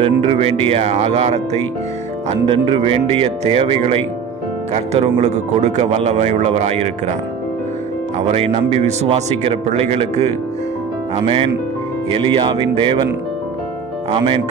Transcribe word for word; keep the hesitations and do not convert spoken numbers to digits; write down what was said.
அன்றன்று வேண்டிய ஆகாரத்தை, அன்றன்று வேண்டிய தேவைகளை கர்த்தர் உங்களுக்கு கொடுக்க வல்லமை உள்ளவராயிருக்கிறார். அவரை நம்பி விசுவாசிக்கிற பிள்ளைகளுக்கு, ஆமென், எலியாவின் தேவன், ஆமென்.